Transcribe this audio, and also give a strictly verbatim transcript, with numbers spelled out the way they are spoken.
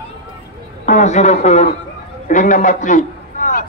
Two zero four, ring number three.